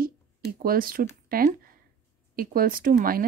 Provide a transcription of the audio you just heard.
Equals to 10 equals to minus.